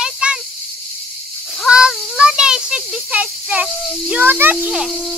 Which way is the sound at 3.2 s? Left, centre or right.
Right.